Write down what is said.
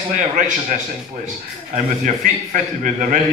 Of righteousness in place, and with your feet fitted with the ready.